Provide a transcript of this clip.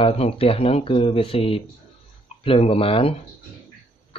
ក្នុងផ្ទះហ្នឹងគឺវាស៊ីភ្លើងប្រមាណ។